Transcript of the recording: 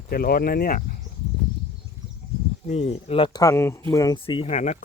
จะร้อนนะเนี่ย นี่ระฆังเมืองศรีหานค